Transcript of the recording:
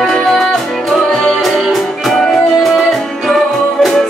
Cuando encuentro.